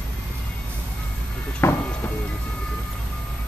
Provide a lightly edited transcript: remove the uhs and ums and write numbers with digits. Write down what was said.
Ты точно видишь, что было лицом?